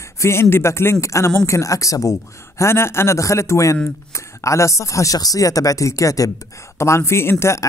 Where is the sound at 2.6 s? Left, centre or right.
Left.